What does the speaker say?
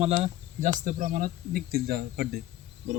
मला जास्त प्रमाणात निघतील खड्डे.